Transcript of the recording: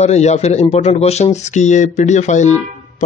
या फिर important questions की ये PDF file.